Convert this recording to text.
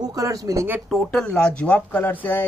Colours मिलेंगे, total लाजवाब colours है।